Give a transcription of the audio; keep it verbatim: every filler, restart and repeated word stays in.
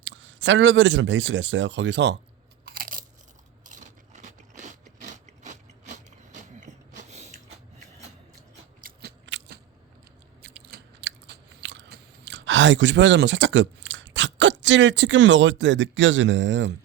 쌀로별이 주는 베이스가 있어요. 거기서 아, 이 굳이 표현하자면 살짝 그 닭껍질 튀김 먹을 때 느껴지는.